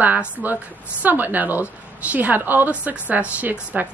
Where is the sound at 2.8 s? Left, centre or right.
Right.